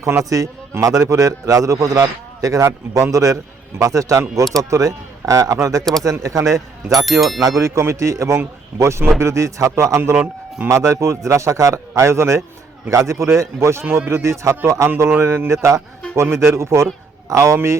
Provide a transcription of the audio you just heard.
এখন আছি মাদারীপুরের রাজৈর উপজেলার টেকেরহাট বন্দরের বাস স্ট্যান্ড গোল চত্বরে। আপনারা দেখতে পাচ্ছেন এখানে জাতীয় নাগরিক কমিটি এবং বৈষম্য বিরোধী ছাত্র আন্দোলন মাদারীপুর জেলা শাখার আয়োজনে গাজীপুরে বৈষম্য বিরোধী ছাত্র আন্দোলনের নেতা কর্মীদের উপর আওয়ামী